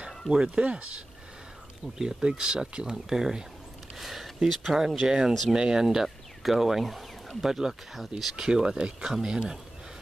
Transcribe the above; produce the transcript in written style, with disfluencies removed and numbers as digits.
Where this will be a big succulent berry. These Prime Jans may end up going, but look how these Kiwa, they come in and